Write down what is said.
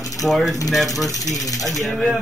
Boyers never seen.